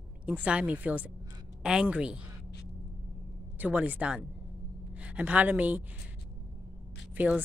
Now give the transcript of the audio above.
Inside me feels angry to what he's done. And part of me feels